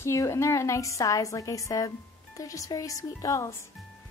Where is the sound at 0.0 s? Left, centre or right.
Left.